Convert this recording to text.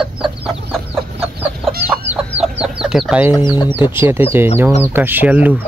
Thế cái thế chia thế chỉ nhau cả xe lu.